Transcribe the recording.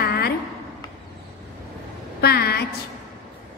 4, 5.